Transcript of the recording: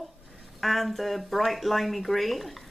And the bright limey green.